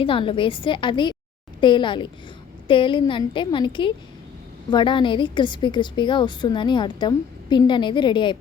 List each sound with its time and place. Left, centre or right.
0.0 s a woman's voice: left